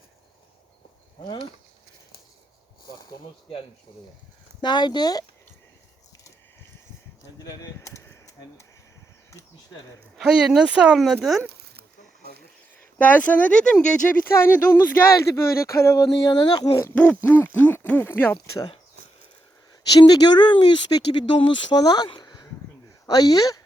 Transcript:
Ha? Bak domuz gelmiş buraya. Nerede? Kendileri yani gitmişler hep. Hayır, nasıl anladın? Ben sana dedim, gece bir tane domuz geldi böyle karavanın yanına, buk buk buk buk buk yaptı. Şimdi görür müyüz peki bir domuz falan? Ayı?